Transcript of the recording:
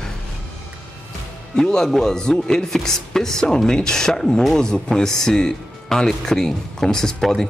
E o Lagoa Azul, ele fica especialmente charmoso com esse alecrim, como vocês podem